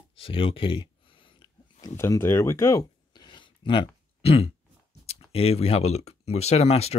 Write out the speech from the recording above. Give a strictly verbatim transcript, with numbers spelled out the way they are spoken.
Say okay. Then there we go. Now, if we have a look, we've set a master.